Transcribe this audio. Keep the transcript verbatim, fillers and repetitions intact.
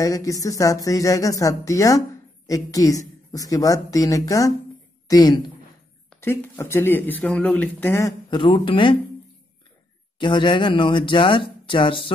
जाएगा किससे, सात से ही जाएगा, सात तिया इक्कीस, उसके बाद तीन का तीन, ठीक। अब चलिए इसको हम लोग लिखते हैं रूट में, क्या हो जाएगा नौ हजार चार सौ।